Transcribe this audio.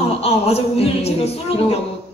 맞아요. 오늘 제가 솔로곡이.